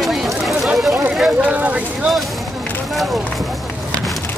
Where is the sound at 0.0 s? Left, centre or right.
Centre.